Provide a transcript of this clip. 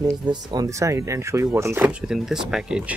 Place this on the side and show you what all comes within this package.